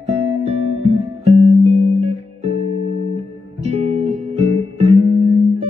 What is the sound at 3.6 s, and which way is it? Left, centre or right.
Music, right.